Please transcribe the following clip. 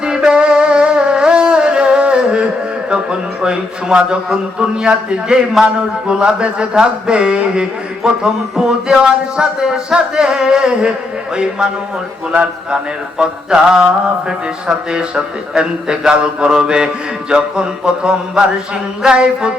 দিবে, তখন ওই সময় যখন দুনিয়াতে যে মানুষগুলা বেঁচে থাকবে, প্রথম ফু দেওয়ার সাথে সাথে ওই মানুষগুলার কানের পর্দা ফেটে সাথে সাথে ইন্তেকাল করবে। যখন প্রথমবার সিংগায় ফু।